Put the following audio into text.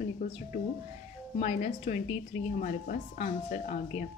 Equals to 2 minus 23 हमारे पास answer आ गया।